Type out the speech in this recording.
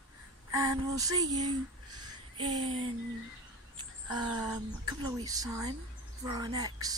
And we'll see you in a couple of weeks' time for our next